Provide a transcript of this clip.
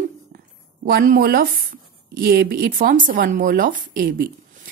1 mole of AB, it forms 1 mole of AB.